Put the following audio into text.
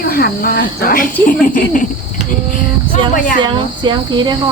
อยู่หันเนาะจอย มันชินมันชิน เสียงผีเด็กน้อย